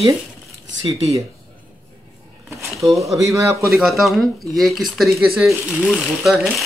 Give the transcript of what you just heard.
ये सीटी है। तो अभी मैं आपको दिखाता हूँ ये किस तरीके से यूज़ होता है।